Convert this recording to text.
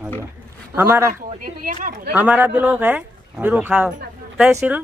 हमारा ब्लॉक है बिरोखा, तहसील।